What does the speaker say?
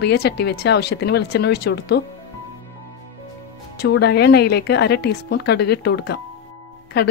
ചെറിയ ചട്ടി വെച്ച് ആവശ്യത്തിന് വെളിച്ചെണ്ണ ഒഴിച്ചു കൊടുത്തു. ചൂടായ എണ്ണയിലേക്ക് അര ടീസ്പൂൺ കടുക് ഇട്ട് കൊടുക്കാം. കടുക്.